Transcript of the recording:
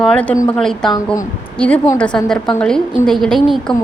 துன்பங்களைத் தாங்கும். இதுபோன்ற சந்தர்ப்பங்களில் இந்த இடைநீக்கம்.